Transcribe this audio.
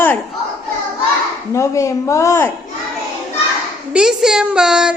November, December.